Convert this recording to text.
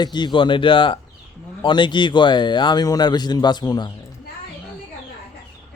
কি কন, এটা অনেকেই কয় আমি মনে হয় আর বেশি দিন বাঁচবো না।